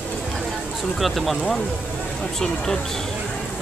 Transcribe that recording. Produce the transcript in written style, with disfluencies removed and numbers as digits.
Sunt lucrate manual, absolut tot.